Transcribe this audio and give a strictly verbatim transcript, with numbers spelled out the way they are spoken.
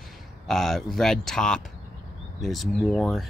Uh, red top. There's more.